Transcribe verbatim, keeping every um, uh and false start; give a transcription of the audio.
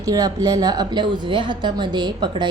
तीळ आपल्याला आपल्या उजव्या हातामध्ये पकडायचे.